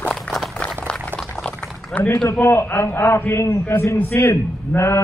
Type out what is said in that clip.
Nandito po ang aking kasinsin na